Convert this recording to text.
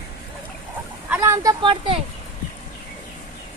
अरे हम तो पढ़ते।